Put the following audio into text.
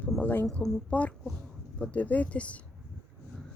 По маленькому парку, подивитись.